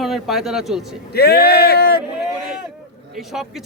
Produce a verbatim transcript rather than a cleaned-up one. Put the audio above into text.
ধরনের পায়তারা চলছে। মনে করি এই সব কিছু।